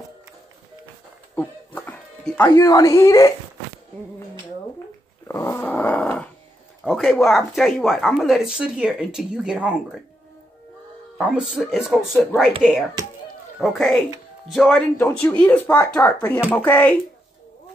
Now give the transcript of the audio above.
Are you going to eat it? No. Okay, well, I'll tell you what. I'm going to let it sit here until you get hungry. It's going to sit right there. Okay? Jordan, don't you eat his Pop-Tart for him, okay?